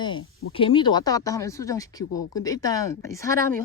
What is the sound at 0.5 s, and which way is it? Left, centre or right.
Speech, centre.